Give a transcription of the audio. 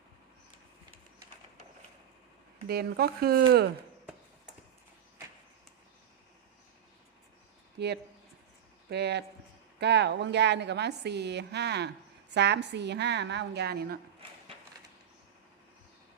เด่นก็คือ 7 8 9 วงยานี่ก็มา4 5 3 4 5นะวงยานี่เนาะ